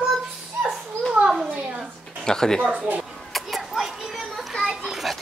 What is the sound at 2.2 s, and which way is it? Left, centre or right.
Speech, centre.